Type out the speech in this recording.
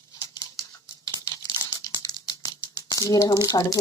ஜீரகம் கடுகும்.